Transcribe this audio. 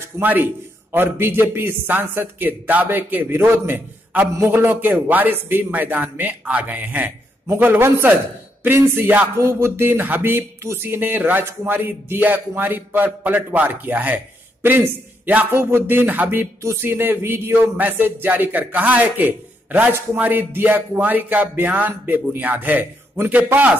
राजकुमारी और बीजेपी सांसद के दावे के विरोध में अब मुगलों के वारिस भी मैदान में आ गए हैं। मुगल वंशज प्रिंस याकूबुद्दीन हबीब तुसी ने राजकुमारी दिया कुमारी पर पलटवार किया है। प्रिंस याकूबुद्दीन हबीब तुसी ने वीडियो मैसेज जारी कर कहा है कि राजकुमारी दिया कुमारी का बयान बेबुनियाद है। उनके पास।